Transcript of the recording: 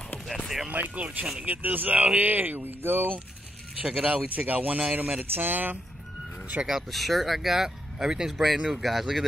Hold that there, Michael. We're trying to get this out here. Here we go. Check it out. We take out one item at a time. Check out the shirt I got. Everything's brand new, guys. Look at